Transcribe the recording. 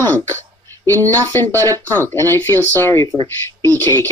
Punk. You're nothing but a punk. And I feel sorry for BKK.